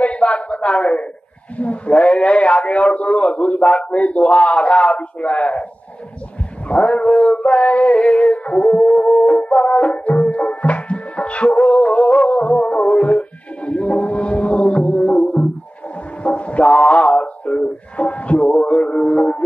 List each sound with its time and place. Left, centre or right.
0.0 s a sound: centre
1.6 s a man's voice: left
6.7 s a man's voice: centre
9.5 s music: centre
16.2 s mantra: left
18.5 s music: centre